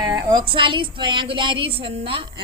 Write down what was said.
oxalis triangularis എന്ന